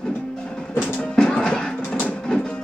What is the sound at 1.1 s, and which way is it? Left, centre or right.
Music, centre.